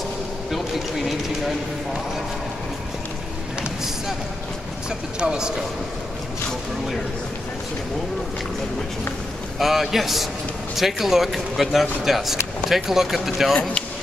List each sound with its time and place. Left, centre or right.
0.5 s speech: centre
4.8 s a man's voice: centre
9.6 s speech: centre